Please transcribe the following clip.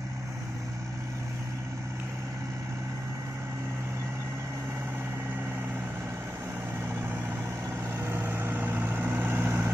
(no speech)